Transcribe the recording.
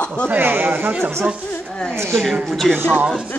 太好了，他讲说这个钱不见好。